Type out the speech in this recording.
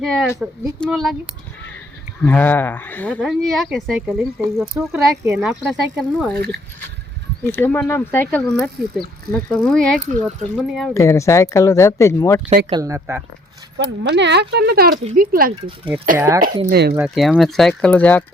બીક ન લાગે. હા. હવે રંજી આકે સાયકલ એમ થઈ ગયો, છોકરા કે ને આપણે સાયકલ ન આવડી. એ જમાનામાં સાયકલ નથી તે, નકર હું હાંકી હોત તો મને આવડે. ત્યારે સાયકલ જ હતી જ, મોટરસાયકલ નતા. પણ મને હાંકતા નથી આવડતું, બીક લાગતી હતી. એટલે હાકી નહીં, બાકી અમે સાયકલ જ હાંકતા.